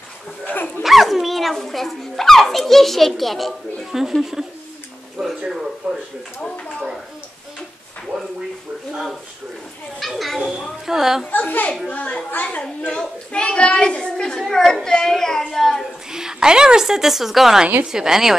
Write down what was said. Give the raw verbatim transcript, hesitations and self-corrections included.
That was mean of Chris, but I think you should get it. I'm gonna tailor a punishment to fit the crime. One week without strings. Hello. Okay, but I have no. Hey guys, it's Chris's birthday, and uh, I never said this was going on YouTube anyway.